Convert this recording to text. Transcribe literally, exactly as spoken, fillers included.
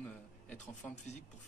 Être en forme physique pour